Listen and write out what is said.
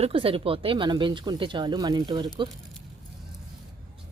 వరకు సరిపోతాయి, మనం పెంచుకుంటే చాలు మన ఇంటి వరకు.